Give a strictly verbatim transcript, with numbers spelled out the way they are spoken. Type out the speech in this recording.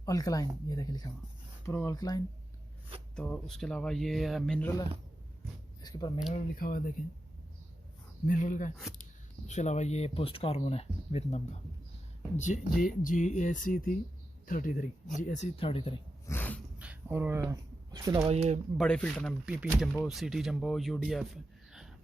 Alkaline, ये देखें लिखा हुआ प्रो अल्कलाइन। तो उसके अलावा ये मिनरल है, इसके ऊपर मिनरल लिखा हुआ है, देखें मिनरल का है। उसके अलावा ये पोस्ट कार्बन है वियतनाम का, जी जी जी ए सी थी thirty three, G A C thirty three. और उसके अलावा ये बड़े फिल्टर हैं, P P jumbo, C T jumbo, U D F.